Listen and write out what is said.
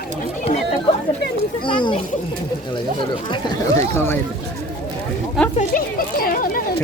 อะไรก็ไม่รู้ อะไรก็ไม่รู้ เอาไปดิ